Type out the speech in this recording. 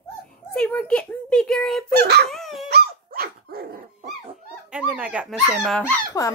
See, we're getting bigger every day. And then I got Miss Emma climbing.